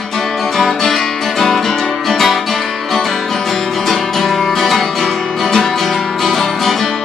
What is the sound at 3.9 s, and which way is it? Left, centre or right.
Music, centre.